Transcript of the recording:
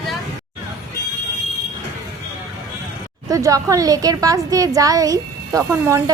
তো যখন লেকের পাশ দিয়ে যাই তখন মনটা